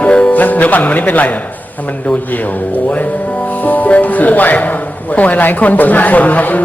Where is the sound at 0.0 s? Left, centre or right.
Left.